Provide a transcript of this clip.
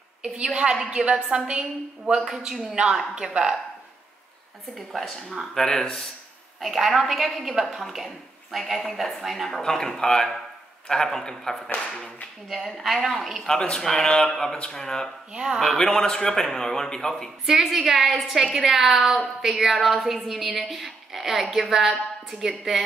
If you had to give up something, what could you not give up? That's a good question, huh? That is. Like, I don't think I could give up pumpkin. Like, I think that's my number one. Pumpkin pie. I had pumpkin pie for Thanksgiving. You did? I don't eat pumpkin pie. I've been screwing up. I've been screwing up. Yeah. But we don't want to screw up anymore. We want to be healthy. Seriously, guys, check it out. Figure out all the things you need to give up to get thin.